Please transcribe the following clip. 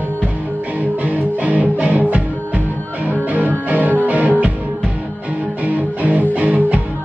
(no speech)